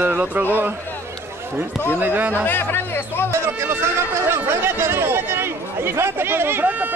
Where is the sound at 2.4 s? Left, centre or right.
Left.